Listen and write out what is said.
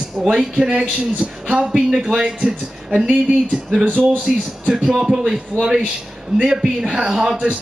Like Connections have been neglected and they need the resources to properly flourish, and they're being hit hardest.